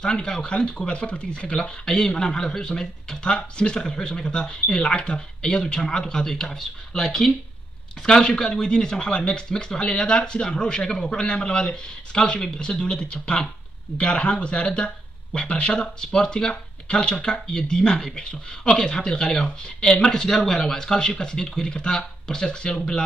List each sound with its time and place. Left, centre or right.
0.0 s speech: centre
1.6 s a man's voice: centre